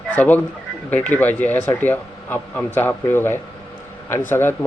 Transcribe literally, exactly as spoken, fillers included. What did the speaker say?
सबक भेटली पाहिजे, यासाठी आप आमचा हा प्रयोग आहे. आणि सगळ्यात.